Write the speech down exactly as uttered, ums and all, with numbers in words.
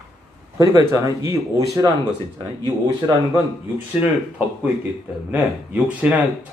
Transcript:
그러니까 있잖아요. 이 옷이라는 것은 있잖아요. 이 옷이라는 건 육신을 덮고 있기 때문에 육신의.